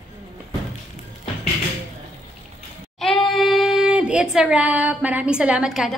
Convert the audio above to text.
And it's a wrap! Maraming salamat kada